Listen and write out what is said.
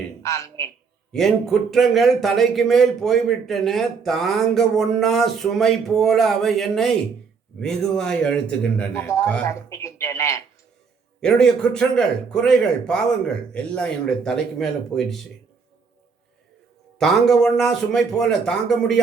ஆமென். என் குற்றங்கள் தலைக்கு மேல் போய்விட்டன, தாங்க ஒண்ணா சுமை போல அவை என்னை வெகுவாய் அழுத்துகின்றன. அழுத்துகின்றன. என்னுடைய குற்றங்கள், குறைகள், பாவங்கள் எல்லாம் என்னுடைய தலைக்கு மேலே போயிடுச்சு. தாங்க ஒண்ணா சுமை போல, தாங்க முடியாத.